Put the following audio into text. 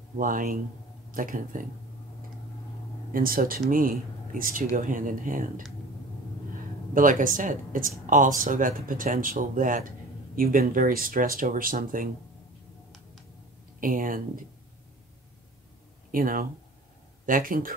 Lying, that kind of thing. And so to me, these two go hand in hand. But like I said, it's also got the potential that you've been very stressed over something and that can